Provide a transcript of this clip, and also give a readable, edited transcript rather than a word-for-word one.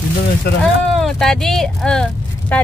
Indonesia 사람이야? Tadi.